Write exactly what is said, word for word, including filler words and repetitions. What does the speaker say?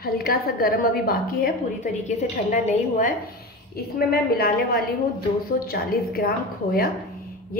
हल्का सा गर्म अभी बाकी है, पूरी तरीके से ठंडा नहीं हुआ है। इसमें मैं मिलाने वाली हूँ दो सौ चालीस ग्राम खोया।